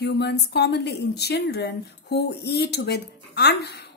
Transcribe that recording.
Humans, commonly in children who eat with